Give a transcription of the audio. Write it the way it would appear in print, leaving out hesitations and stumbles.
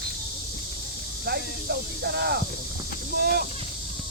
사이드 준다고 뛰잖아. 김모.